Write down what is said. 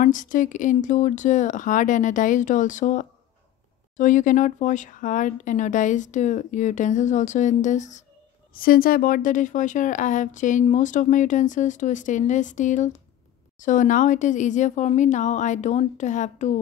Non-stick includes hard anodized also, so you cannot wash hard anodized utensils also in this. Since I bought the dishwasher, I have changed most of my utensils to stainless steel. So now it is easier for me. Now I don't have to